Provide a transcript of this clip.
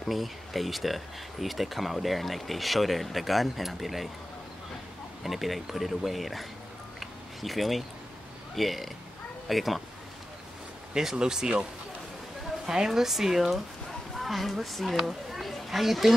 Me, they used to come out there and like they show the gun, and I'd be like, and they'd be like, put it away, and you feel me? Yeah. Okay, come on. This is Lucille. Hi, Lucille. Hi, Lucille. How you doing?